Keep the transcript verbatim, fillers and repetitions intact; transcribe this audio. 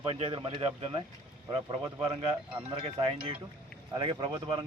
పంచాయతీలు మళ్ళీ దెబ్బతిన్నాయి. ప్ర- ప్రభుత్వ పరంగా అందరికీ సాయం చేయటం, అలాగే ప్రభుత్వ పరంగా.